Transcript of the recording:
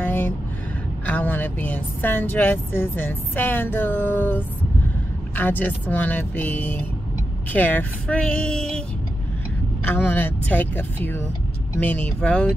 I want to be in sundresses and sandals. I just want to be carefree. I want to take a few mini road